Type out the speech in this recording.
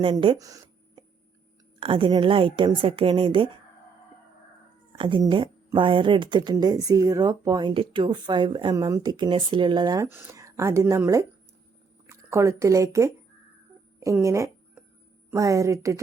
അതിനുള്ള ഐറ്റംസൊക്കെയാണ് ഇത്. അതിന്റെ വയറെടുത്തിട്ടുണ്ട്. 0.25 mm തിക്നെസ്സിലുള്ളതാണ്. ആദ്യം നമ്മൾ കൊളുത്തിലേക്ക് ഇങ്ങനെ വയറിട്ടിട്ട്.